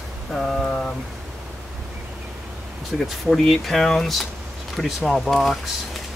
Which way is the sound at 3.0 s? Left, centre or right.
Centre.